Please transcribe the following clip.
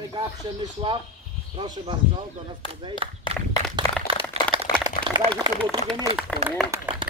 Przemysław, proszę bardzo, do nas podejść. Bodajże to było drugie miejsce, nie?